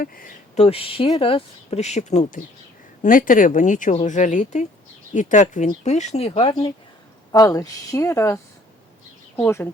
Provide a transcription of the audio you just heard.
То ще раз прищипнути. Не треба нічого жаліти. І так він пишний, гарний, але ще раз кожен.